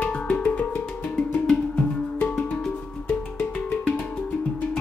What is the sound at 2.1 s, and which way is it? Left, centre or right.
Music, left.